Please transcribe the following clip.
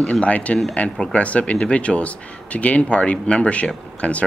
Enlightened and progressive individuals to gain party membership.